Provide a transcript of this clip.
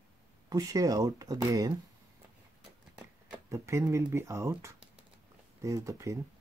Push it out again. The pin will be out. There's the pin.